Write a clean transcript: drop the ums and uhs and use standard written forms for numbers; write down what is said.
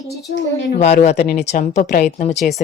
వారు అతనిని చంప ప్రయత్నము చేసి.